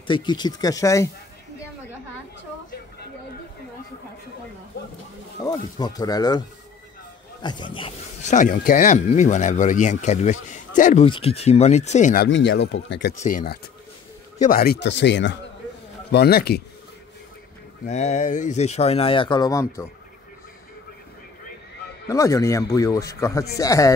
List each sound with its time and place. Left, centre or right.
0.0 s speech: centre
5.4 s speech: centre
7.4 s speech: centre
12.3 s speech: left
13.2 s a man's voice: left
17.8 s speech: left; by 19.9 s centre
22.1 s speech: centre